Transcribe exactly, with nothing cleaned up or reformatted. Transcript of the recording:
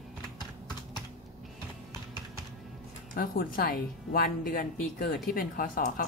เมื่อคุณใส่วันเดือนปีเกิดที่เป็นคศเข้า